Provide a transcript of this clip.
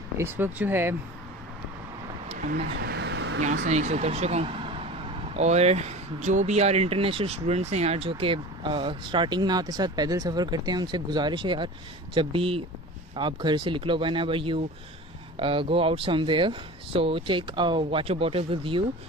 इस वक्त जो है मैं यहाँ से नीचे उतर चुका हूँ और जो भी यार इंटरनेशनल स्टूडेंट्स हैं यार, जो कि स्टार्टिंग में आते साथ पैदल सफ़र करते हैं, उनसे गुजारिश है यार, जब भी आप घर से निकलो, whenever you go out somewhere, so take a water bottle with you.